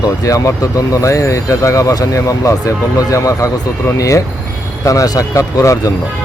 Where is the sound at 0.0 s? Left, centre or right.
Left.